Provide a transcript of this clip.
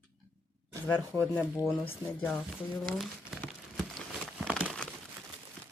Зверху одне бонусне. Дякую вам.